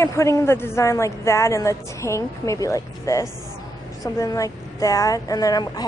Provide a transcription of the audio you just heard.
I'm putting the design like that in the tank, maybe like this, something like that. And then I